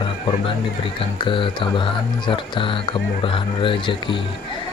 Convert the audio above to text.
Korban diberikan ketabahan serta kemurahan rejeki.